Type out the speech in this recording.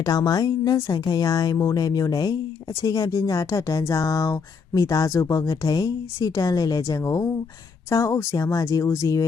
တောင်ပိုင်းနမ့်ဆန်ခရိုင်မိုးနယ်မြို့နယ်အခြေခံပညာထက်တန်းကျောင်းမိသားစုပုံကထိန်စီတန်းလှည့်လည်ခြင်းကိုကျောင်းအုပ်ဆရာမကြီးဦးစီး၍